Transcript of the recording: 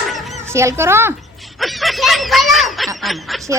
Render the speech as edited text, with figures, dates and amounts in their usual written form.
Shell કરો. આમ.